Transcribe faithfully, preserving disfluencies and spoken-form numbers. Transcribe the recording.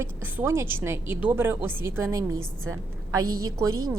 Сонячне і добре освітлене місце, а її коріння.